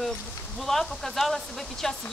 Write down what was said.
Була, показала себе під час.